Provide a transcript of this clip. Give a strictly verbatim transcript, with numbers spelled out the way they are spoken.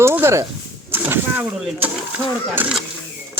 શું કરે? પાવડો લઈને છોડ કાઢી.